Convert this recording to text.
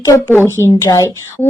போகின்றாய்.